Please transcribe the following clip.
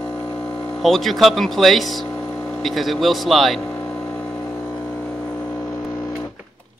Hold your cup in place because it will slide.